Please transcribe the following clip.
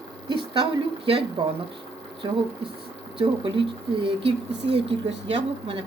І ставлю 5 банок. Цієї кількості яблук у мене.